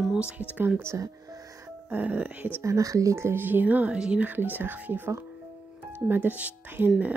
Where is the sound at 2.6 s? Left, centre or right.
Right; by 4.2 s centre.